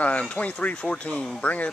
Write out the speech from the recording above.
Time 23:14. Bring it.